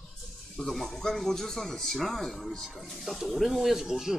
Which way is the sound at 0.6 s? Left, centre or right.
Centre.